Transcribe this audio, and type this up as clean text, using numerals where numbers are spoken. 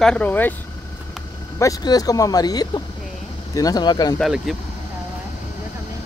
Carro beige. Beige que es como amarillito. Sí. Si no se nos va a calentar el equipo. Yo también.